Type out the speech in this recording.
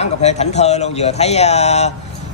Cà phê thảnh thơi luôn, vừa thấy.